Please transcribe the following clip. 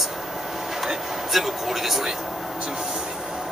全部氷ですね。全部氷。